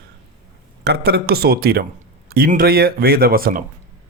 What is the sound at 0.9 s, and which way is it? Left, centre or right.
Speech, right.